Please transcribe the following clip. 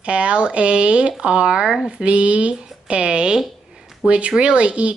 L-A-R-V-A, which really